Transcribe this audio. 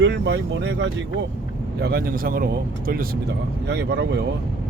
많이 못 해가지고 야간 영상으로 돌렸습니다. 양해 바라고요.